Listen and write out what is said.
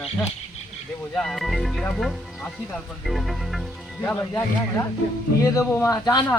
হ্যাঁ, দেবো, যা, এখন একটু বেরাবো, আসি, তারপর দেবো। যা ভাই, যা যা যা, দিয়ে দেবো মা, যা না।